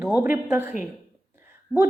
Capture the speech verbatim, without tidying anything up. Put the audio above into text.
Добрі птахи.